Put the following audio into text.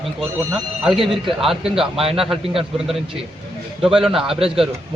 మేము కోరుకుంటున్నాం. అలాగే వీరికి ఆర్థికంగా మా NR helping hands బృందం నుంచి దుబాయ్లో ఉన్న అభిరాజ్ గారు.